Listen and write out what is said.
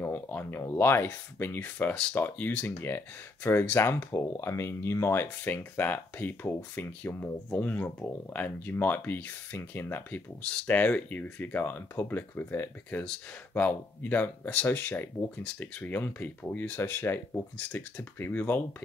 on your life when you first start using it. For example, I mean, you might think that people think you're more vulnerable, and you might be thinking that people stare at you if you go out in public with it because, well, you don't associate walking sticks with young people. You associate walking sticks typically with old people.